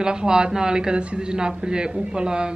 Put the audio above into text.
Bila hladna, ali kada se izađe napolje upala.